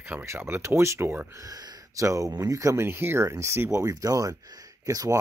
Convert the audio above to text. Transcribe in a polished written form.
Comic shop, but a toy store. So when you come in here and see what we've done, guess what?